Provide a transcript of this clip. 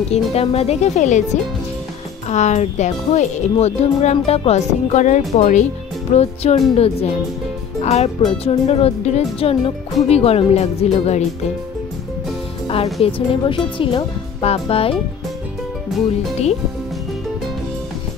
কিন্তু আমরা দেখে ফেলেছি। আর দেখো, এই মধ্যমগ্রামটা ক্রসিং করার পরেই প্রচণ্ড জ্যাম, আর প্রচণ্ড রোদ্দুরের জন্য খুবই গরম লাগছিল গাড়িতে। আর পেছনে বসেছিল পাপাই, বুলটি।